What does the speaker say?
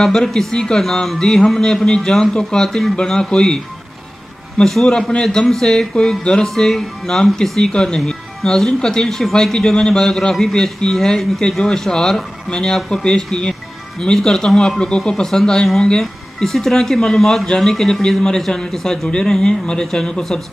बराबर किसी का नाम, दी हमने अपनी जान तो कातिल बना कोई, मशहूर अपने दम से कोई घर से नाम किसी का नहीं। नाज़रीन, क़तील शिफ़ाई की जो मैंने बायोग्राफ़ी पेश की है, इनके जो अशार मैंने आपको पेश किए हैं, उम्मीद करता हूँ आप लोगों को पसंद आए होंगे। इसी तरह की मालूमात जानने के लिए प्लीज़ हमारे चैनल के साथ जुड़े रहें, हमारे चैनल को सब्सक्राइब।